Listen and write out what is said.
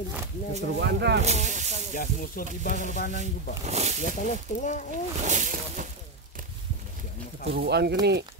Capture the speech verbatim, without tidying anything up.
Turuan ra. Jas musot iba ka labanan ko ba? Ya tanah tengah eh. Turuan kani.